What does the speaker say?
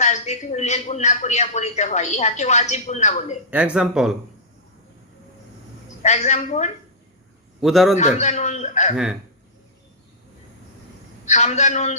তাসদিদ হইলে গুন্না করিয়া পড়িতে হয়, ইহাকে ওয়াজিব গুন্না বলে। এক্সাম্পল। এক্সাম্পল। উদাহরণ দেন। হামজা নুন। হ্যাঁ। হামজা নুন।